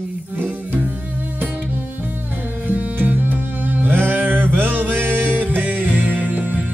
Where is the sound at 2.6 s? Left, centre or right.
Right.